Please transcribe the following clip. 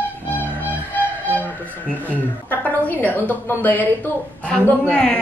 Terpenuhi nggak untuk membayar itu, sanggup nggak?